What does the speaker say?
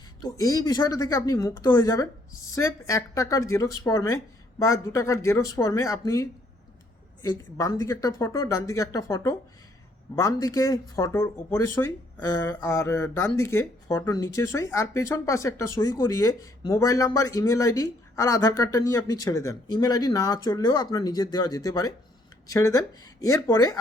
তো এই বিষয়টা থেকে আপনি মুক্ত হয়ে যাবেন। স্রেফ 1 টাকার জেরক্স ফর্মে বা 2 টাকার জেরক্স ফর্মে আপনি বাম দিকে একটা ফটো, ডান দিকে একটা ফটো, বাম দিকে ফটোর ওপরে সই আর ডান দিকে ফটোর নিচে সই, আর পেছন পাশে একটা সই করিয়ে mobile number, email ID আর আধার কার্ডটা নিয়ে আপনি ছেড়ে দেন। ইমেল আইডি না চললেও আপনার নিজের দেওয়া যেতে পারে, ছেড়ে দেন। এরপরে।